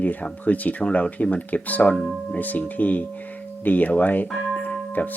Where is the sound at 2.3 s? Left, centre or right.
Left.